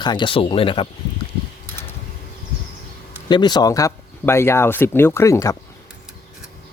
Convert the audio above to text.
ข้างจะสูงเลยนะครับ เล่มที่2ครับใบยาว 10 นิ้วครึ่งครับ